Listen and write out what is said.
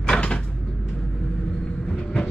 (no speech)